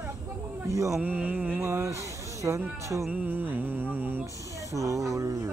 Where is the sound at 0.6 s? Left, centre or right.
Right.